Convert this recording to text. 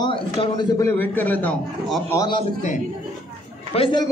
Start होने से पहले वेट कर लेता हूँ, आप और ला सकते हैं। फैसल।